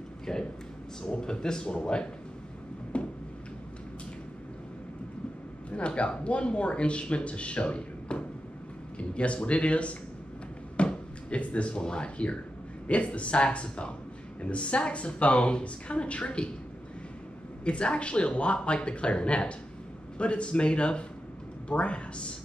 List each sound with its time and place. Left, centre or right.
0.3 s speech: centre
2.9 s tick-tock: left
5.7 s a man's voice: left
17.6 s speech: left